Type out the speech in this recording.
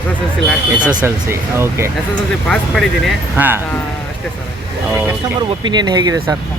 SSLC last. SSLC, okay. SSLC pass ಮಾಡಿದ್ದೀನಿ. ಅಷ್ಟೇ sir. Customer opinion ಹೇಗಿದೆ ಸರ್?